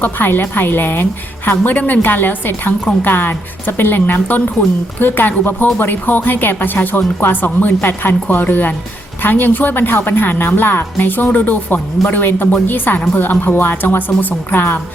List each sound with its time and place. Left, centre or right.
0.0 s a woman's voice: left